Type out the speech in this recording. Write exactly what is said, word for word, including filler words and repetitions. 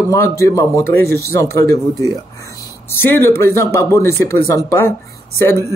Moi, Dieu m'a montré, je suis en train de vous dire. Si le président Gbagbo ne se présente pas, c'est